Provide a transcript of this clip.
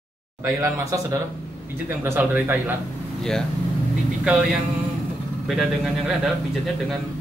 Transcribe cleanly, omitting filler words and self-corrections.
Thailand massage adalah pijat yang berasal dari Thailand. Iya. Tipikal yang beda dengan yang lain adalah pijatnya dengan